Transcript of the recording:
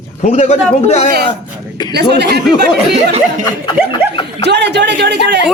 ফুঁক দে কচি, ফুঁক দে। জোরে জোরে জোরে জোরে।